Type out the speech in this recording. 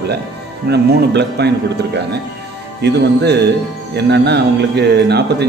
3 plug point கொடுத்துருக்காங்க. இது வந்து என்னென்னா உங்களுக்கு 45.